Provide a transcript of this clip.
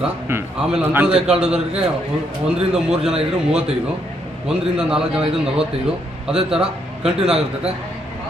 ಆಮೇಲೆ ಅಂತ್ಯೋದಯ ಕಾರ್ಡ್ದವ್ರಿಗೆ 1ರಿಂದ 3 ಜನ ಇದ್ದರೆ 35, 1ರಿಂದ 4 ಜನ ಇದ್ದರೆ 45, ಅದೇ ಥರ ಕಂಟಿನ್ಯೂ ಆಗಿರ್ತೈತೆ.